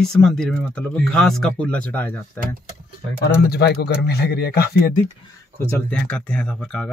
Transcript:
इस मंदिर में मतलब घास का पुल्ला चढ़ाया जाता है। और अनुज भाई को गर्मी लग रही है काफी अधिक, तो चलते हैं, करते हैं सफर का।